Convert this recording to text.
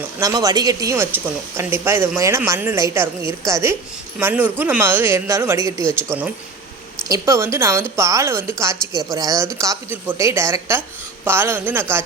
நம்ம வடிகட்டியும் வச்சுக்கணும் கண்டிப்பாக இது. ஏன்னா மண் லைட்டாக இருக்கும், இருக்காது, மண் இருக்கும். நம்ம அது இருந்தாலும் வடிகட்டி வச்சுக்கணும். இப்போ வந்து நான் வந்து பாலை வந்து காய்ச்சிக்க போகிறேன். அதாவது காப்பித்தூள் போட்டே டைரெக்டாக பாலை வந்து நான் காய்ச்சி.